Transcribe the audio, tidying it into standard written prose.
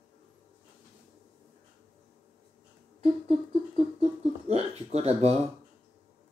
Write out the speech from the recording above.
Toc, toc, toc, toc, toc, toc. Ouais, c'est quoi d'abord?